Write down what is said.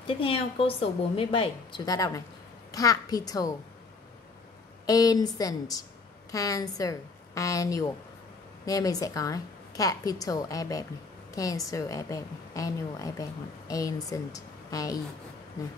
Tiếp theo câu số 47 chúng ta đọc này. Capital, ancient, cancer, annual. Nên mình sẽ có này, capital E bẹp này, cancer E bẹp này, annual E bẹp này, ancient A I này.